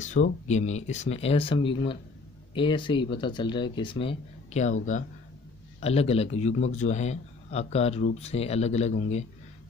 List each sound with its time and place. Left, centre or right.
0.0 s a man's voice: left
5.8 s a man's voice: left